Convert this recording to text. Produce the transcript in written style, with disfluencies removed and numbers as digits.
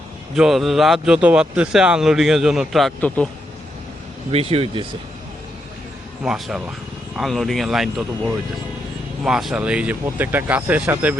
রাত যত বাড়তেছে আনলোডিংয়ের জন্য ট্রাক তত বেশি হইতেছে মাশাআল্লাহ। আনলোডিংয়ের লাইন তত বড় হইতেছে মাশাআল্লাহ। এই যে প্রত্যেকটা কাছের সাথে।